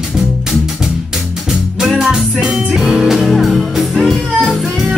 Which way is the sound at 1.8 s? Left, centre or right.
Centre.